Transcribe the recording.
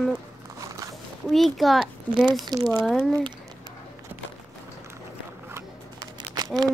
We got this one. And